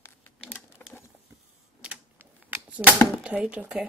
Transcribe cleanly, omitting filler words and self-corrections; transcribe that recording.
It's a little tight, okay.